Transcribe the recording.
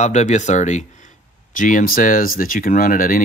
5W30. GM says that you can run it at any